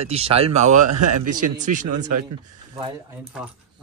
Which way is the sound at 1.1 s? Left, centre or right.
Right.